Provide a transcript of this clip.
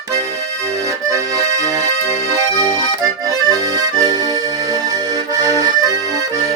(no speech)